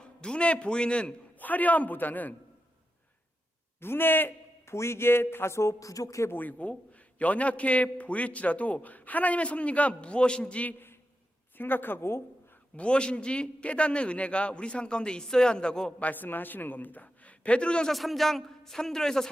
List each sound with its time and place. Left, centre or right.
0.0 s a man's voice: centre
1.4 s a man's voice: left
3.8 s a woman's voice: left
4.6 s speech: left
6.3 s a man's voice: left
11.5 s a woman's voice: left
12.7 s a man's voice: left
16.0 s a man's voice: left; by 17.9 s centre
17.9 s a man's voice: centre